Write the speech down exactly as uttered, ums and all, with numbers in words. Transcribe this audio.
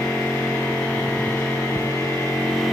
(no speech)